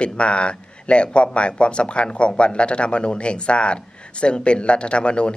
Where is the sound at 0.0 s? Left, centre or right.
Left.